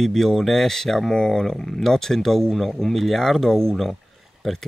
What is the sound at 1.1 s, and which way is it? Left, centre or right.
Speech, centre.